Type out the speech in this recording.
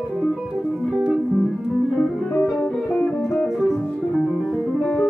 (no speech)